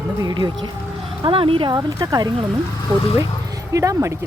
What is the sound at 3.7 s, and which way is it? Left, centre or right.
Speech, right.